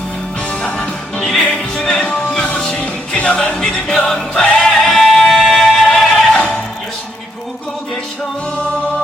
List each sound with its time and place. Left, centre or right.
1.7 s music: centre